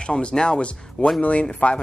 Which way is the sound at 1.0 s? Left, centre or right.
Left.